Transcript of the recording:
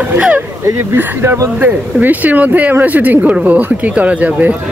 এই যে বৃষ্টিটার মধ্যে, বৃষ্টির মধ্যেই আমরা শুটিং করব, কি করা যাবে।